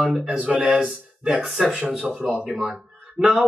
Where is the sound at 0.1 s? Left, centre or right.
Centre.